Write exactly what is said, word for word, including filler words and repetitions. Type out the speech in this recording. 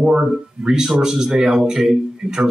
More resources they allocate in terms